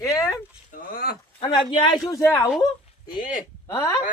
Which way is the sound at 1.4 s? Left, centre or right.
Left.